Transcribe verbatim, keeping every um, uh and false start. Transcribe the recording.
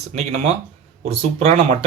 இன்றைக்கி நம்ம ஒரு சூப்பரான மட்டன்.